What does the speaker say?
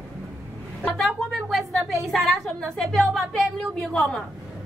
Tankou menm prezidan peyi sa lajan m nan se peye ou pa peye m li oubyen kòman?